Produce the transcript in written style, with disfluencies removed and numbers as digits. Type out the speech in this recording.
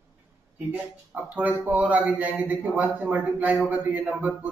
ठीक है, अब थोड़ा इसको और आगे जाएंगे, देखिए 1 से मल्टीप्लाई होगा तो ये नंबर पूरा।